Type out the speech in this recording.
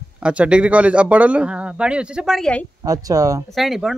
अच्छा, degree college अब बणोलु? हाँ, बण्यु च, बण गया ही। अच्छा। सैणी बण।